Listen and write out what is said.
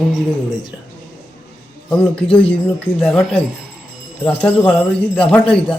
দিকে দৌড়াইছে। আমি কি হয়েছি, কি ব্যাপারটা কিতা? রাস্তা তো খারাপ হয়েছে, ব্যাপারটা কিতা?